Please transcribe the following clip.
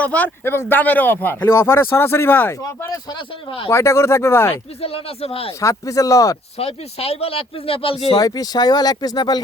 Offer এবং দামেরও offer. খালি অফারে সরাসরি ভাই। অফারে সরাসরি ভাই। কয়টা করে থাকবে ভাই? 7 পিসের লট আছে ভাই। 7 পিসের লট। 6 piece সাইবল, 1 piece Nepal Gir. 6 piece Sahiwal, 1 piece Nepal.